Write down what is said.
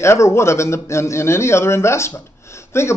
ever would have in any other investment. Think